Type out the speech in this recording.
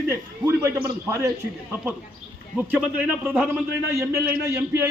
ఊరి బయట మనం పారేయాల్సిందే, తప్పదు. ముఖ్యమంత్రి అయినా, ప్రధానమంత్రి అయినా, ఎమ్మెల్యే అయినా, ఎంపీ.